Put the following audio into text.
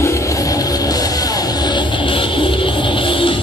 (no speech)